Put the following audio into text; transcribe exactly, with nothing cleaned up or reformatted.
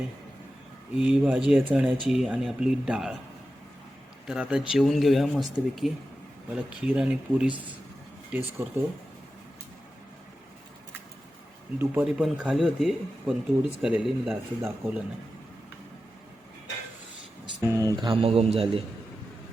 ही भाजी आहे चण्याची आणि आपली डाळ. तर आता जेवून घेऊया मस्तपैकी. पहिला खीर आणि पुरीच टेस्ट करतो. दुपारी पण खाली होती, पण थोडीच खाल्लेली, मी जास्त दाखवलं नाही. घामाघूम झाले.